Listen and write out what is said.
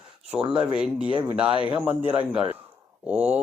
சொல்ல வேண்டிய விநாயக மந்திரங்கள். ஓம்.